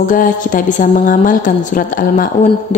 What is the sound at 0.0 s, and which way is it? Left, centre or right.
Speech, left.